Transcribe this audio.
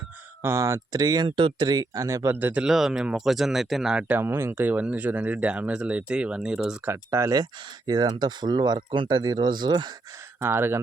3x3 అనే పద్ధతిలో మేము మొక్కజొన్న అయితే నాటాము. ఇంకా ఇవన్నీ చూడండి డ్యామేజ్లు అయితే ఇవన్నీ ఈరోజు కట్టాలి. ఇదంతా ఫుల్ వర్క్ ఉంటుంది ఈరోజు. 6 గంటల.